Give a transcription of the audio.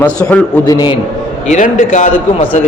மஸ்ஹுல் உதுனேன், இரண்டு காதுக்கும் மசகு.